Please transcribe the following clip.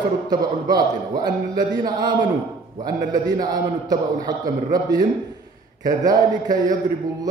اتبعوا الباطل وأن الذين آمنوا اتبعوا الحق من ربهم كذلك يضرب.